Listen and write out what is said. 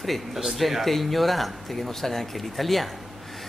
Fretta, da gente ignorante che non sa neanche l'italiano.